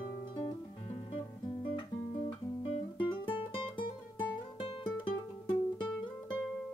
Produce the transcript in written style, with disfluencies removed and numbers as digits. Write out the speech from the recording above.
(no speech)